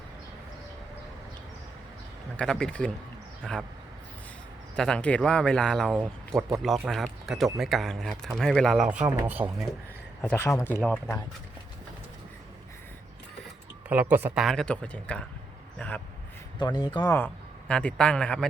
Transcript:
มันก็จะปิดขึ้นนะครับ จะสังเกตว่าเวลาเรากดปลดล็อกนะครับ กระจกไม่กางนะครับทำให้เวลาเราเข้ามาเอาของเนี่ย เราจะเข้ามากี่รอบก็ได้ พอเรากดสตาร์ทกระจกจะกางนะครับ ตัวนี้ก็งานติดตั้งนะครับไม่